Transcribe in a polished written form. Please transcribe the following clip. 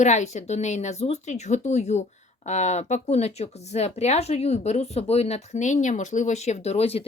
Збираюся до неї на зустріч, готую пакуночок з пряжею і беру з собою натхнення, можливо, ще в дорозі.